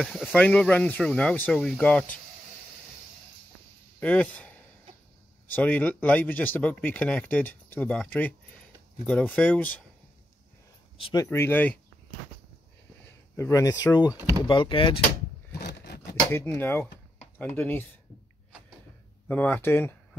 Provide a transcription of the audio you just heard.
A final run through now. So we've got earth, sorry, live is just about to be connected to the battery. We've got our fuse, split relay. We've run it through the bulkhead. It's hidden now underneath the matting.